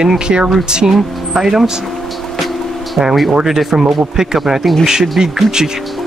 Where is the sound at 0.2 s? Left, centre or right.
Right.